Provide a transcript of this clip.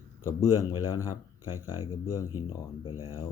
กระเบื้องไปแล้วนะครับคล้ายๆกระเบื้องหินอ่อนไปแล้ว